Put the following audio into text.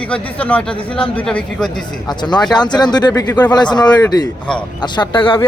করে দিচ্ছি, 9টা দিছিলাম, 2টা বিক্রি করে দিছি। আচ্ছা, 9টা আনছিলেন, 2টা বিক্রি করে ফেলাইছেন অলরেডি। হ্যাঁ। আর 7টা গাভি।